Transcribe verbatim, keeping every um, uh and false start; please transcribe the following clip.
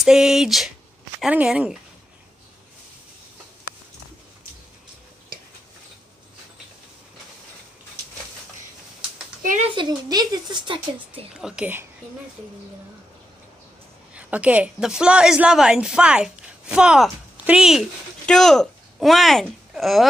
Stage. இறங்கு இறங்கு. என்ன செய்றீங்க? This is the second stage. Okay. என்ன செய்றீங்களா? Okay, the floor is lava in five, four, three, two, one.